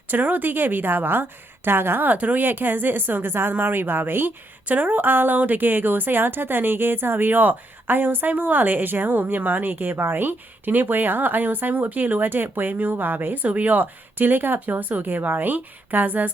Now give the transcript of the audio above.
ကျွန်တော်တို့သိခဲ့ပြီးသားပါ။ဒါကသူတို့ရဲ့ခံစစ်အစွန်ကစားသမားတွေပါပဲ။ကျွန်တော်တို့အားလုံးတကယ်ကိုစိတ်အားထက်သန်နေခဲ့ကြပြီးတော့အာရုံစိုက်မှုကလည်းအရမ်းကိုမြင့်မားနေခဲ့ပါတယ်။ဒီနေ့ပွဲကအာရုံစိုက်မှုအပြည့်လိုအပ်တဲ့ပွဲမျိုးပါပဲဆိုပြီးတော့ဒီလစ်ကပြောဆိုခဲ့ပါတယ်။ Gaza။